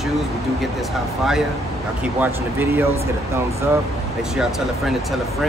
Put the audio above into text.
Shoes, we do get this hot fire. Y'all keep watching the videos, hit a thumbs up. Make sure y'all tell a friend to tell a friend.